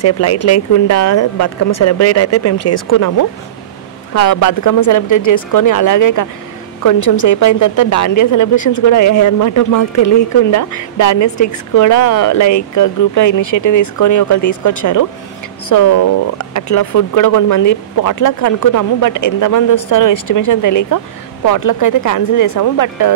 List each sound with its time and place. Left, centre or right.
0.0 s speech: left